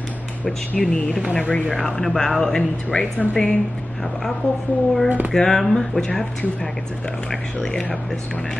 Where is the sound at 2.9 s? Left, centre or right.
Left.